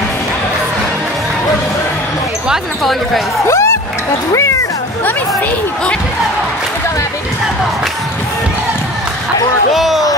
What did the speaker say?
Why isn't it falling in your face? That's weird. Let me see. Good job, Abby. Whoa!